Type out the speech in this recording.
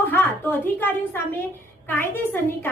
હા, તો અધિકારીઓ સામે કાયદેસરની.